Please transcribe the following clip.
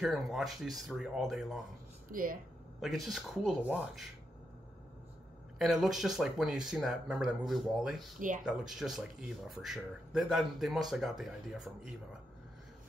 Here and watch these three all day long. Yeah. Like, it's just cool to watch. And it looks just like when you've seen that, remember that movie WALL-E? Yeah. That looks just like Eva for sure. They must have got the idea from Eva.